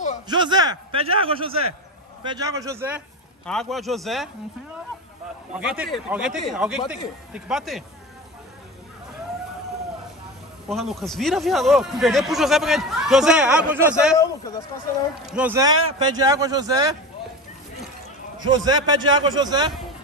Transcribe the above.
José, pede água, José. Pede água, José. Água, José. Alguém tem que bater. Porra, Lucas, vira, viado. Perder pro José pra ganhar. José, água, José. Não, Lucas, as costas não. José, pede água, José. José, pede água, José.